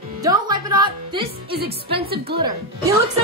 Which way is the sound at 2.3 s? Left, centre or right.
Right.